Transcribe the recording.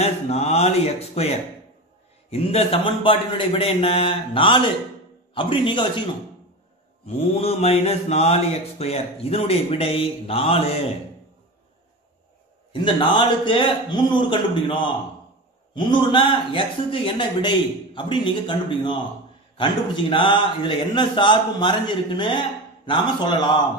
4 X square. இந்த சமன்பாட்டினுடைய விடை என்ன? 4 அப்படின்னு நீங்க வச்சுக்கணும். 3 minus 4 X square இதனுடைய விடை 4. இந்த 4க்கு 300 கண்டுபிடிக்கணும். 300னா எக்ஸுக்கு என்ன விடை அப்படின்னு நீங்க கண்டுபிடிக்கணும். கண்டுபிடிச்சீங்கன்னா இதுல என்ன சார்பு மறைஞ்சிருக்குன்னு நாம சொல்லலாம்.